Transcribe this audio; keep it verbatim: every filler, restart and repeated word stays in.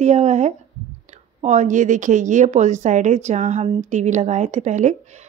दिया हुआ है। और ये देखिए, ये अपोजिट साइड है जहाँ हम टीवी लगाए थे पहले।